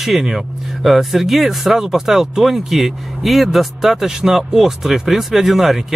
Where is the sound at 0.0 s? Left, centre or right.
Centre.